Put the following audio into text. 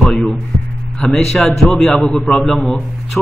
For you. हमेशा जो भी आपको कोई प्रॉब्लम हो।